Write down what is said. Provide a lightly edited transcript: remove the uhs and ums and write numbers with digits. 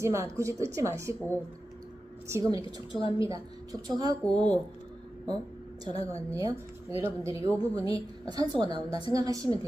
하지만 굳이 뜯지 마시고 지금은 이렇게 촉촉합니다. 촉촉하고 전화가 왔네요. 여러분들이 이 부분이 산소가 나온다 생각하시면 돼요.